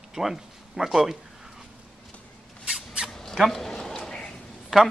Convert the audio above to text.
Come on. Come on, Chloe. Come. Come.